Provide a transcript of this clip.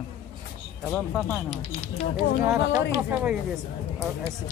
Ela não faz mais não. Eles Porque o povo não ganharam até o valoriza. troféu aí desse. Esse.